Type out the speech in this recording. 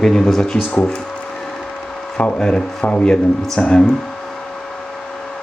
Do zacisków VR, V1 i CM.